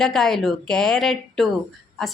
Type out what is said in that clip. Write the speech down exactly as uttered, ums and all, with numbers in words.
బెండకాయలు, క్యారెట్టు.